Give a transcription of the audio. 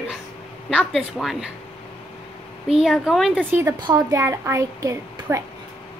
Not this one. We are going to see the part that I get put.